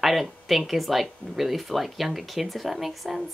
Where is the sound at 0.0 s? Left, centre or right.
Centre.